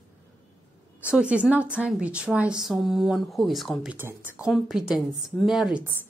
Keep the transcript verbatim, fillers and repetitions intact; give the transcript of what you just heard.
So it is now time we try someone who is competent. Competence, merit.